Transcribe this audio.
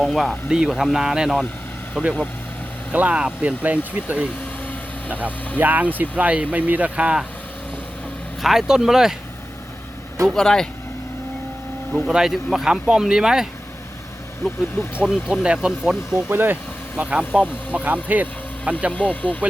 องว่าดีกว่าทำนาแน่นอนเขาเรียกว่า กล้าเปลี่ยนแปลงชีวิตตัวเอง นะครับยาง10 ไร่ไม่มีราคา ขายต้นมาเลย ปลูกอะไร ปลูกอะไรที่มะขามป้อมดีไหม ลูกอึดลูกทนทนแดดทนฝนปลูกไปเลยมะขามป้อมมะขามเทศพันธุ์จัมโบ้ปลูกไป